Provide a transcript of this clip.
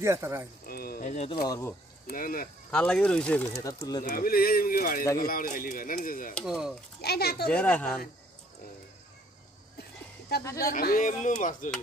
দিয়া তারা। এই যে, তো বাবার বউ। না, না। তার লাগি রইছে, সেটা তুললে তুললে। আমি লইয়া যাইমু গি বাড়ি, বালা করে খাইলি না, না, চাচা। ও। যে রাখান। আমি এমনি মাছ ধরি।